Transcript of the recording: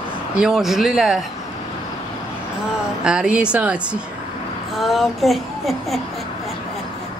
Ils ont gelé la. Ah. Elle n'a rien senti. Ah, OK.